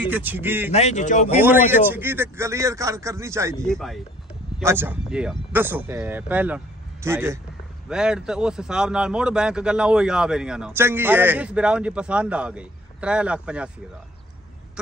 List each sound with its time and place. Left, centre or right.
0.0 s speech: centre
0.7 s speech: left
1.3 s speech: centre
3.6 s a man's voice: centre
4.6 s a man's voice: centre